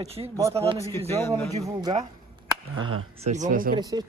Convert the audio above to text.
Bota lá no videozão, vamos divulgar. Ah, E vamos crescer.